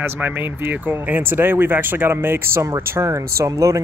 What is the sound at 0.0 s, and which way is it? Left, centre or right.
Speech, right.